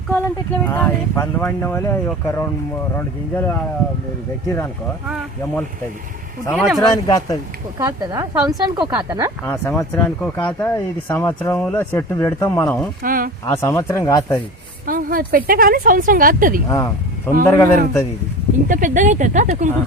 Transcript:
కావాలంటే ఎట్లా పెట్టాలి? ఈ పండ్లు పండిన వాళ్ళే ఒక రెండు గింజలు మీరు పెట్టిర్రు అనుకో, ఇక మొలుస్తుంది. సంవత్సరానికి కాస్తుంది. కాతుందా? సంవత్సరానికి ఒక ఖాతానా? సంవత్సరానికి ఒక ఖాతా. ఇది సంవత్సరంలో చెట్టు పెడతాం మనం, ఆ సంవత్సరం కాస్తుంది. ఆహా, పెట్టగానే సంవత్సరం కాస్తుంది. తొందరగా పెరుగుతుంది ఇది. ఇంత పెద్దగా అవుతుందా తాత కుంకుడు?